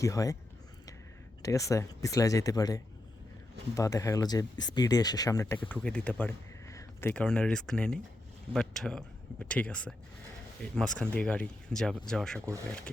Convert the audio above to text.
কি হয়, ঠিক আছে, পিছলায় যেতে পারে বা দেখা গেল যে স্পিডে এসে সামনেরটাকে ঠুকে দিতে পারে, তো এই কারণে রিস্ক নেয়নি। বাট ঠিক আছে, মাঝখান দিয়ে গাড়ি যাওয়া আসা করবে আর কি।